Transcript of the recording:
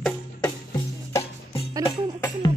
Aduh,